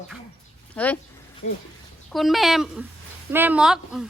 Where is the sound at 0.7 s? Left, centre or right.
Centre.